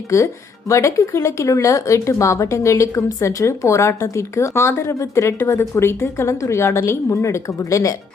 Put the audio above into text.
வடக்கு கிழக்கிலுள்ள 8 மாவட்டங்களுக்கும் சென்று போராட்டத்திற்கு ஆதரவு திரட்டுவது குறித்து கலந்துரையாடலை முன்னெடுக்கவுள்ளனர்.